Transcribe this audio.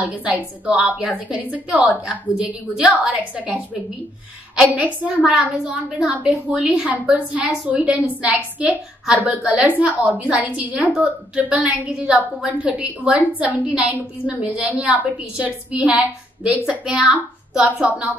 के साइड से, तो आप यहाँ से खरीद सकते हो। और क्या, गुजिया की गुजिया और एक्स्ट्रा कैशबैक भी। एंड नेक्स्ट है हमारा अमेज़न पे, जहाँ पे होली हैम्पर्स हैं, sweet and snacks के, हर्बल कलर्स हैं और भी सारी चीजें हैं। तो 999 की चीज आपको 179 रुपीज में मिल जाएंगी। यहाँ पे टी शर्ट्स भी हैं, देख सकते हैं आप। तो आप शॉप now.